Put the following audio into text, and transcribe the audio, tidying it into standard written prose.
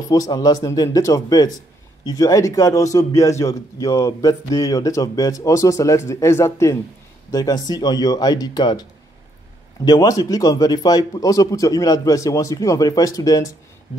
First and last name, then date of birth. If your ID card also bears your birthday, your date of birth, also select the exact thing that you can see on your ID card. Then once you click on verify, also put your email address here. Once you click on verify student,